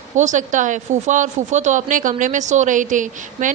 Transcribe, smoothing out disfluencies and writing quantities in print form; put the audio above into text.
हो सकता है। फूफा और फूफो तो अपने कमरे में सो रहे थे। मैंने।